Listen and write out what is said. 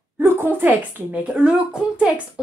Le contexte, les mecs, le contexte.